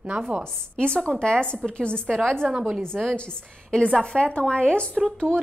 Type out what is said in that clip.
Na voz. Isso acontece porque os esteroides anabolizantes, eles afetam a estrutura